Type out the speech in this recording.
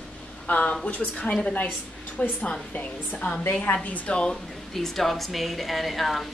Which was kind of a nice twist on things. They had these dogs made, and